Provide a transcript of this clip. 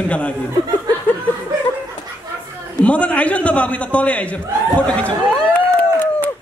लागि। मदन आइज नि त बाबु, यता तलै आइज, फोटो खिचौँ।